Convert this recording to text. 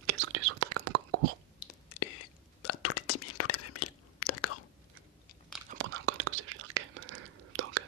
Qu'est-ce que tu souhaiterais comme concours? Et à tous les 10 000, tous les 20 000, d'accord? En prenant en compte que c'est cher quand même. Donc.